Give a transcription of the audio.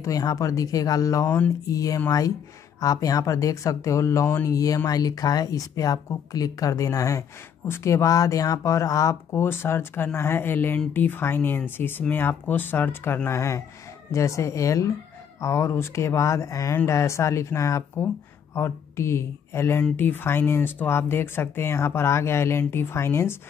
तो यहाँ पर दिखेगा लोन EMI, आप यहाँ पर देख सकते हो लोन EMI लिखा है, इस पर आपको क्लिक कर देना है। उसके बाद यहाँ पर आपको सर्च करना है L&T finance, इसमें आपको सर्च करना है जैसे L और उसके बाद एंड ऐसा लिखना है आपको और T, L&T finance. तो आप देख सकते हैं यहाँ पर आ गया L&T finance.